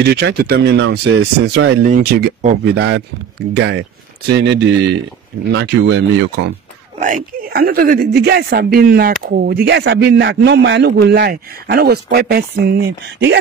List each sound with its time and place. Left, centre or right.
0.0 s speech: right
1.4 s speech: right
1.8 s speech: right
7.0 s speech: right